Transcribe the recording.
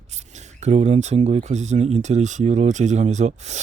그로브는 1987년 인텔의 CEO로 재직하면서